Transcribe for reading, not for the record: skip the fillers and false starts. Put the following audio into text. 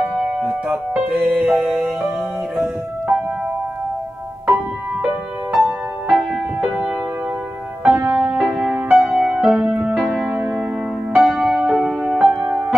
歌っている。